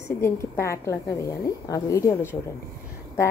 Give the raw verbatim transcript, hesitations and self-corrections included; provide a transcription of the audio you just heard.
దీనికి ప్యాక్ లాగా వేయాలి. ఆ వీడియోలో చూడండి.